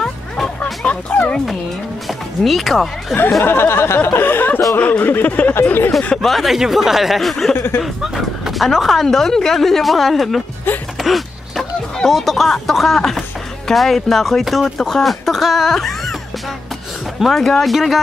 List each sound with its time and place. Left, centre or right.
0.0 s music: centre
2.0 s speech: centre
3.4 s a sound: left
4.7 s speech: left
5.5 s a sound: left
6.2 s speech: centre
7.5 s a sound: left
7.8 s speech: centre
17.2 s speech: centre